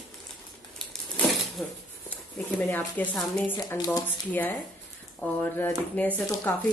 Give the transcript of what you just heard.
देखिए, मैंने आपके सामने इसे अनबॉक्स किया है और दिखने से तो काफी